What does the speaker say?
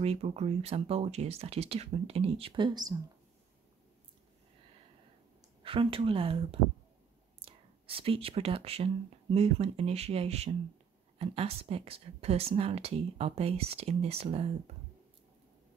Cerebral grooves and bulges that is different in each person. Frontal lobe. Speech production, movement initiation, and aspects of personality are based in this lobe.